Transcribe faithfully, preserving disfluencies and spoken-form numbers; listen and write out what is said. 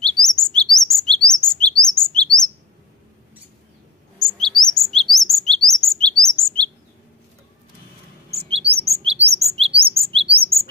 (no speech)